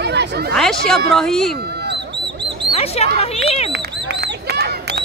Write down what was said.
عاش يا إبراهيم. عاش يا إبراهيم.